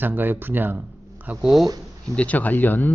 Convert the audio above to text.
상가의 분양하고 임대차 관련.